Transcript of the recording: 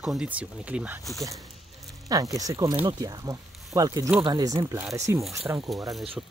Condizioni climatiche, anche se, come notiamo, qualche giovane esemplare si mostra ancora nel